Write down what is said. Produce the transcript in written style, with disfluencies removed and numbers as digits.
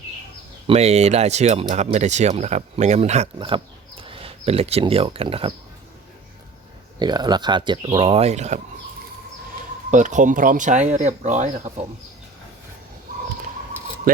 ไม่ได้เชื่อมนะครับ ไม่ได้เชื่อมนะครับ ไม่งั้นมันหักนะครับ เป็นเหล็กชิ้นเดียวกันนะครับ นี่ก็ราคา 700นะครับ เปิดคมพร้อมใช้เรียบร้อยนะครับผม